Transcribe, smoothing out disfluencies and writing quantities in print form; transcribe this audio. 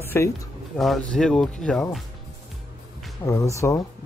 Feito, já zerou aqui já, ó. Agora é só.